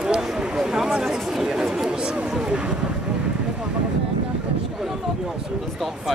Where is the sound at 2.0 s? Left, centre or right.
Right.